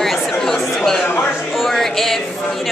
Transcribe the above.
It's supposed to be, or if,